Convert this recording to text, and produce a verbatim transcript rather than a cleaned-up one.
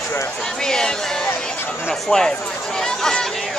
Really? And a flag.